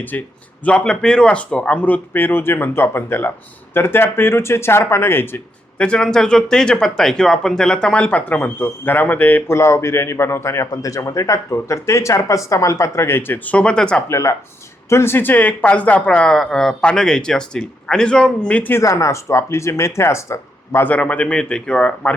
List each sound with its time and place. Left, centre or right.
0.1 s speech: left
5.7 s speech: centre
9.5 s speech: left
10.7 s speech: left; by 14.0 s centre
14.1 s speech: left; by 18.7 s centre
18.8 s speech: left
20.8 s speech: centre